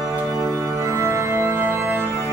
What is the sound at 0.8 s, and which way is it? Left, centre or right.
Music, right.